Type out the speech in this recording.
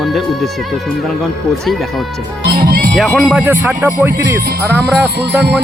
উদ্দেশ্যে। তো সুলতানগঞ্জ পৌঁছেই দেখা হচ্ছে। এখন বাজে 7:35 আর আমরা সুলতানগঞ্জ।